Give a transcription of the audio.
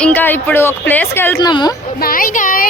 ఇంకా ఇప్పుడు ఒక ప్లేస్కి వెళ్తున్నాము. Bye guys.